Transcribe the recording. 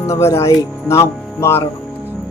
നാം മാറണം.